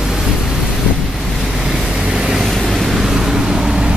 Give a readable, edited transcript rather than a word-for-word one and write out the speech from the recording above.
(no speech)